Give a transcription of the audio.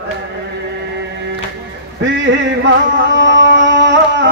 बीमार।